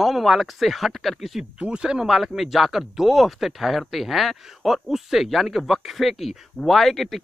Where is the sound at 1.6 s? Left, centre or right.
Right.